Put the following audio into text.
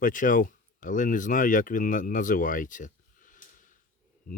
Почав, але не знаю, як він називається.